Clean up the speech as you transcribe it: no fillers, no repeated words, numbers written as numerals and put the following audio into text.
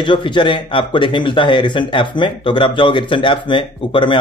जो फीचर है आपको देखने मिलता है रिसेंट ऐप्स में। तो अगर आप जाओगे रिसेंट ऐप्स में, ऊपर में।